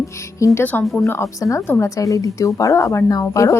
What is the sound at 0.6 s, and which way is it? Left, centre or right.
Speech, left.